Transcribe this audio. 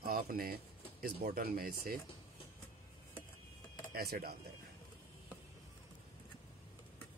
आपने इस बोतल में इसे ऐसे डाल देना है।